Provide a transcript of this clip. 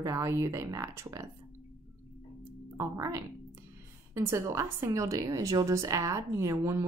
Value they match with. All right. And so the last thing you'll do is you'll just add, one more.